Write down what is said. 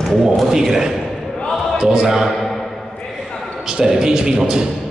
Uomo Tigre. To za 4-5 minut.